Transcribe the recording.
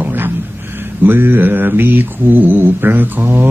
ลำ เมื่อมีคู่ประค